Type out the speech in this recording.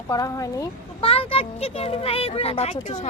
করা হয়নি। এখন বাচ্চা হচ্ছে।